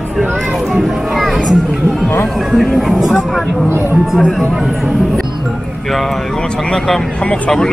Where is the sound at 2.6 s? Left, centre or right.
Centre.